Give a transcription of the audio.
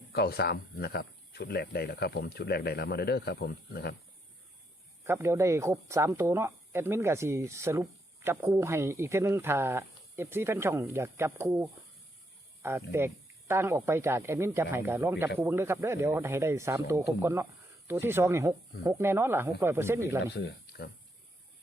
93 นะครับ ชุดแรกได้แล้วครับผม ชุดแรกได้แล้วมาเด้อครับผมนะครับ ครับ เดี๋ยวได้ครบสามตัวเนาะ แอดมินก็สิสรุปจับคู่ให้อีกเทื่อนึง ถ้าเอฟซีแฟนช่องอยากจับคู่แตกต่างออกไปจากแอดมินจับให้ก็ลองจับคู่เบิ่งเด้อครับเด้อ เดี๋ยวให้ได้สามตัวครบก่อนเนาะ ตัวที่สองนี่ 6 6 แน่นอนล่ะ 600 เปอร์เซ็นต์อีกแล้วนี่ รับซื้อ ครับ